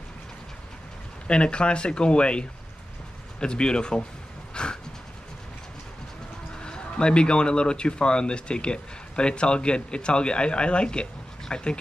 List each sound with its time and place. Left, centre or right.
1.2 s speech: left
4.6 s a sound: left
6.6 s speech: left